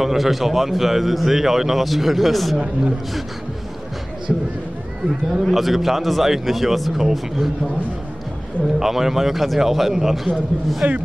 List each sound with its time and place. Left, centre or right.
0.0 s a man's voice: centre
4.3 s a sound: centre
5.3 s a man's voice: centre
7.0 s a man's voice: centre
8.7 s a man's voice: centre
10.8 s speech: right